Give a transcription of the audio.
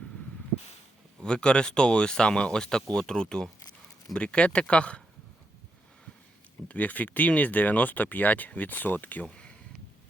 Використовую саме ось таку отруту в брикетиках. Ефективність 95%.